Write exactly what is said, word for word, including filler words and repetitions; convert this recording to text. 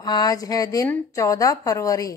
आज है दिन चौदह फरवरी।